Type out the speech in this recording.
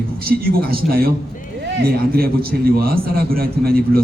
혹시 이 곡 아시나요? 네, 안드레아 보첼리와 사라 브라이트만이 불렀.